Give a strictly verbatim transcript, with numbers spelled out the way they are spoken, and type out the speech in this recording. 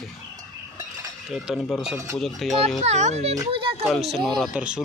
तो तनी पर सब पूजा की तैयारी होते है। ये कल से नवरात्र शुरू।